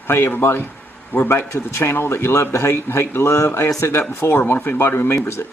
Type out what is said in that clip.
Hey everybody, we're back to the channel that you love to hate and hate to love. I said that before, I wonder if anybody remembers it.